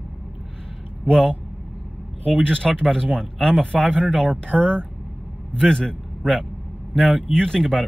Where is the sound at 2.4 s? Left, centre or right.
Left.